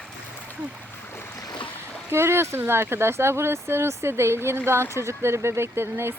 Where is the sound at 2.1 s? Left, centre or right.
Right.